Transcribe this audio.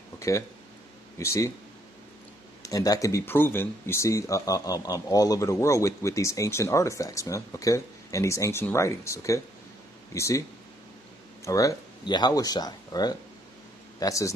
Okay, you see? And that can be proven, you see, all over the world with these ancient artifacts, man, okay? And these ancient writings, okay? You see? All right? Yahawashi, all right? That's his